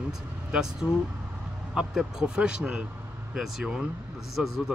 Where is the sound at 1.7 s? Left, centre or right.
Centre.